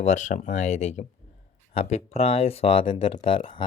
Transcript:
വർഷം ആയിരിക്കും. അഭിപ്രായ സ്വാതന്ത്ര്യത്താൽ.